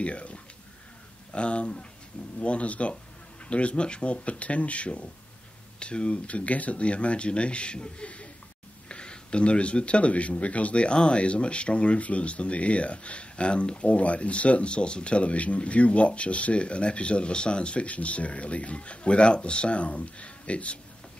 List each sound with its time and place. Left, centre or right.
0.0 s speech: left